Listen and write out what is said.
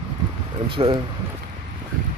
Eventuell.